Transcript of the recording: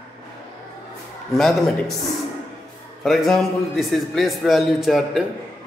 Mathematics. For example, this is place value chart.